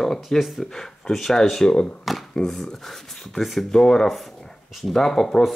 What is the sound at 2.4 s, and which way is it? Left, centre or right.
Speech, centre.